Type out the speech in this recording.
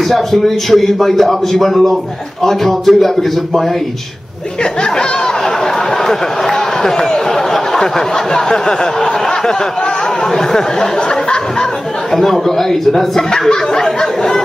It's absolutely true, you made that up as you went along. I can't do that because of my age. And now I've got AIDS, and that's right.